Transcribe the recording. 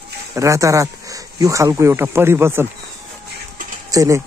रातारात यो खालको एउटा परिवर्तन चाहिँ नै।